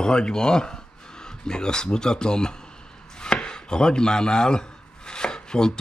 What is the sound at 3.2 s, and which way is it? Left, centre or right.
Chopping, left.